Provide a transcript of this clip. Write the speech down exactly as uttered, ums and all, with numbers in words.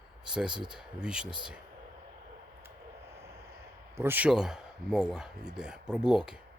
Всесвіт вічності. Про що мова йде? Про блоки.